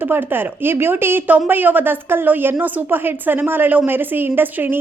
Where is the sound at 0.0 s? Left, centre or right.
Right.